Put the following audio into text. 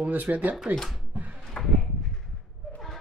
This we had the upgrade.